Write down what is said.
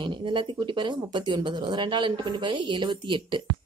இது எல்லாத்தையும் கூட்டி பாருங்க, 39 வரும். அது ரெண்டால் இன்ட்டு பண்ணி பாருங்க, 78.